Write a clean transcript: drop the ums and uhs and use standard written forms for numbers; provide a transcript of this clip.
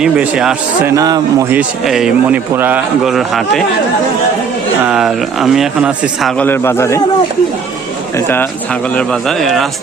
বেশি আসছে না মহিষ এই মণিপুরা গরুর হাটে। আর আমি এখন আছি ছাগলের বাজারে। এটা ছাগলের বাজার। রাস্তা।